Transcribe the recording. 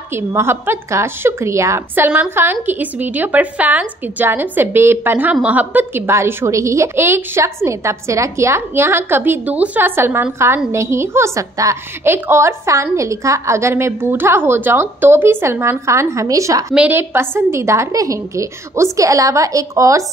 की मोहब्बत का शुक्रिया। सलमान खान की इस वीडियो पर फैंस की जानिब से बेपनाह मोहब्बत की बारिश हो रही है। एक शख्स ने तबसरा किया, यहाँ कभी दूसरा सलमान खान नहीं हो सकता। एक और फैन ने लिखा, अगर मैं बूढ़ा हो जाऊं तो भी सलमान खान हमेशा मेरे पसंदीदा रहेंगे। उसके अलावा एक और